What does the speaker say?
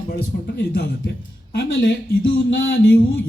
ಬಳಸ್ಕೊಂಡ್ರೆ ಇದಾಗುತ್ತೆ. ಆಮೇಲೆ ಇದನ್ನ ನೀವು.